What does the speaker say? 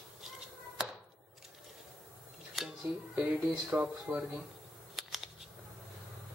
You can see LED stops working.